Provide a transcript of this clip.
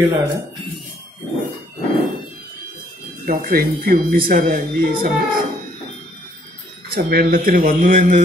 ാണ്. Doctor NP ഉണ്ണി sir ഈ സമ്മേളനത്തിന് വന്നു എന്നത്.